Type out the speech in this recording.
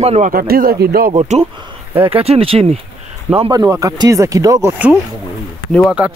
Niwakatize kidogo tu. Ketini chini. Naomba niwakatize kidogo tu. Niwakatize.